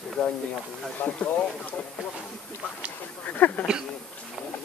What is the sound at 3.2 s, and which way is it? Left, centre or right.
Speech, left.